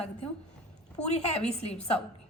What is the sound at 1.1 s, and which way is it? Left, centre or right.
Speech, left.